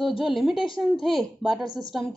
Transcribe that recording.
तो जो लिमिटेशन थे बार्टर सिस्टम।